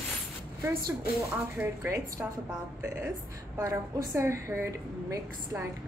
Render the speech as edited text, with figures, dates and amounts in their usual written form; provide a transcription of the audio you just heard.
First of all, I've heard great stuff about this, but I've also heard mixed like